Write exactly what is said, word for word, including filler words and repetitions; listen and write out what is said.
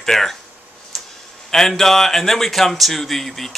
There. And, uh, and then we come to the, the